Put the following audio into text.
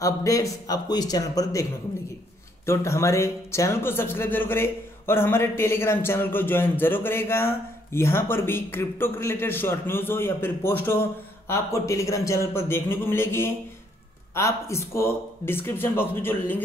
Updates आपको इस channel पर देखने को मिलेगी। तो हमारे चैनल को सब्सक्राइब जरूर करें और हमारे टेलीग्राम चैनल को ज्वाइन जरूर करेगा। यहाँ पर भी क्रिप्टो के related short news हो या फिर पोस्ट हो, आपको टेलीग्राम चैनल पर देखने को मिलेगी। आप इसको डिस्क्रिप्शन बॉक्स में जो लिंक